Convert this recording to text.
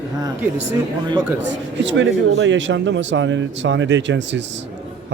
Gerisi bakarız. Hiç böyle bir olay yaşandı mı sahnedeyken siz?